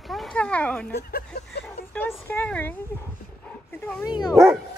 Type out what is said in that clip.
Calm down. It's not scary. It's not real.